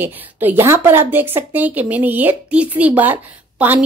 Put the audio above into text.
तो यहाँ पर आप देख सकते हैं कि मैंने ये तीसरी बार पानी।